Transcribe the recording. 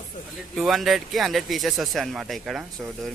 200కి 100 pieces వస్తాయి అనమాట ఇక్కడ. So door.